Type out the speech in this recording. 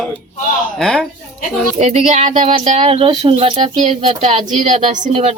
হ্যাঁ। এদিকে আদা বাটা, রসুন বাটা, পেঁয়াজ বাটা, জিরা, দারচিনি বাটা।